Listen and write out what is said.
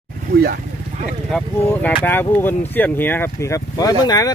อุ้ยอ่ะ ครับ ผู้หน้าตาผู้เป็นเซียนแหครับ นี่ครับ ขอเบิ่งหน้านะ